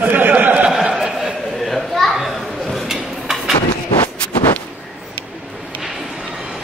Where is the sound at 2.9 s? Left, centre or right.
Centre.